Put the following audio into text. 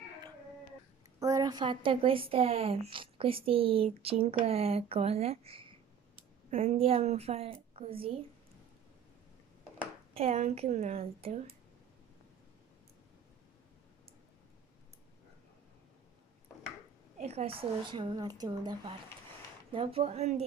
Ora ho fatto queste 5 cose. Andiamo a fare così e anche un altro. E questo lo lasciamo un attimo da parte. Dopo andiamo.